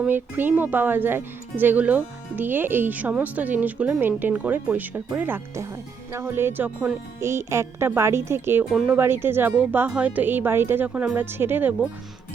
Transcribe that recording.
ক্রিমও পাওয়া যায়, যেগুলো দিয়ে এই সমস্ত জিনিসগুলো মেনটেন করে পরিষ্কার করে রাখতে হয়। না হলে যখন এই একটা বাড়ি থেকে অন্য বাড়িতে যাব বা হয়তো এই বাড়িটা যখন আমরা ছেড়ে দেব,